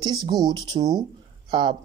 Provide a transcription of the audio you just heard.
It is good to